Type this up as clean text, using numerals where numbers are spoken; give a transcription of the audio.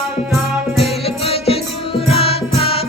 تلک جنجو راکھا۔